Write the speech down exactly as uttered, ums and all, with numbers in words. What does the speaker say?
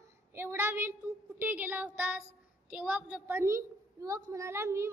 एवढा वेळ तू कुठे गेला होतास? तेव्हा जपानी युवक म्हणाला, मी.